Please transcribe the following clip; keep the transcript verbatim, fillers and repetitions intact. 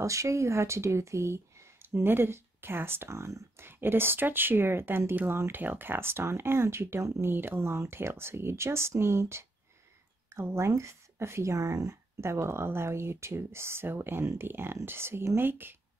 I'll show you how to do the knitted cast on. It is stretchier than the long tail cast on, and you don't need a long tail, so you just need a length of yarn that will allow you to sew in the end. So you make